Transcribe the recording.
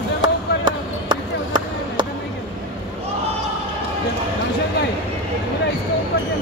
देखो ऊपर नीचे उधर नहीं। नौशाद भाई पूरा इसको ऊपर।